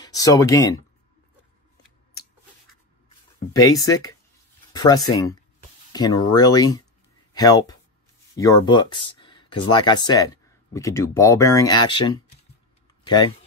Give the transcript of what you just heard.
So again, basic pressing can really help your books. Because like I said, we could do ball bearing action, okay?